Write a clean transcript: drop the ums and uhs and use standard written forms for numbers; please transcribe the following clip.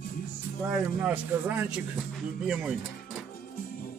Ставим наш казанчик любимый.